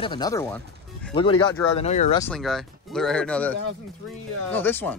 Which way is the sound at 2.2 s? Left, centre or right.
Centre.